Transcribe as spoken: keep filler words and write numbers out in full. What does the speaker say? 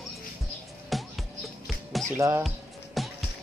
Sila.